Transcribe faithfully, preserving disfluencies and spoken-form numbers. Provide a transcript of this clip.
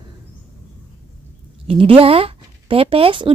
Ini dia, pepes.